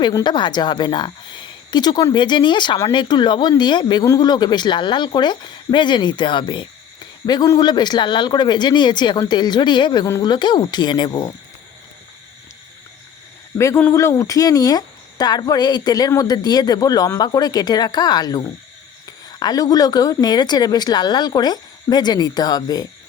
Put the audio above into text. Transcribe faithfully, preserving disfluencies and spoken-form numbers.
বেগুনটা ভাজা হবে না। কিছুক্ষণ ভেজে নিয়ে সামান্য একটু লবণ দিয়ে বেগুনগুলোকে বেশ লাল লাল করে ভেজে নিতে হবে। বেগুনগুলো বেশ লাল লাল করে ভেজে নিয়েছি। এখন তেল ঝরিয়ে বেগুনগুলোকে উঠিয়ে নেব। বেগুনগুলো উঠিয়ে নিয়ে তারপরে এই তেলের মধ্যে দিয়ে দেব লম্বা করে কেটে রাখা আলু। আলুগুলোকেও নেড়ে চেড়ে বেশ লাল লাল করে ভেজে নিতে হবে।